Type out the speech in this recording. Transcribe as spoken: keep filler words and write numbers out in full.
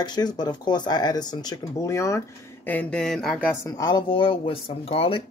But of course, I added some chicken bouillon, and then I got some olive oil with some garlic.